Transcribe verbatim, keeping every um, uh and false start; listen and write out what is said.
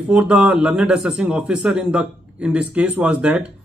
Before the learned assessing officer in the in this case was that.